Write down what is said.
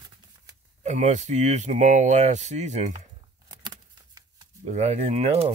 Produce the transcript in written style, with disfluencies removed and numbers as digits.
I must have used them all last season, but I didn't know.